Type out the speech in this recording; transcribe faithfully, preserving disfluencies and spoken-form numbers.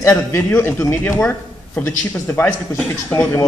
Edit video and do media work from the cheapest device because you can just come over.